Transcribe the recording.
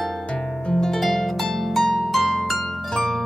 (no speech)